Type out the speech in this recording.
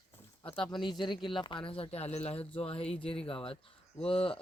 आता आपण इजेरी किल्ला पाहण्यासाठी आलेलो आहे, जो आहे इजेरी गावात व.